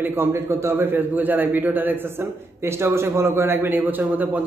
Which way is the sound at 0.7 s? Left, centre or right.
Right.